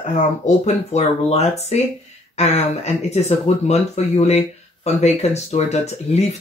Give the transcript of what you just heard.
open voor een relatie. En het is een goed month voor jullie vanwege door dat liefde.